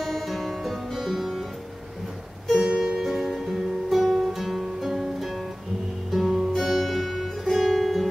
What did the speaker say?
(no speech)